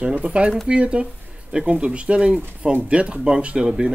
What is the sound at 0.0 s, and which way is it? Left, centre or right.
Speech, right.